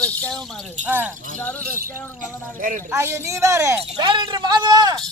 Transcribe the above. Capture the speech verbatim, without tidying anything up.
ஆ. ஐயோ, நீ வேற. டைரக்டர் மாதவன்.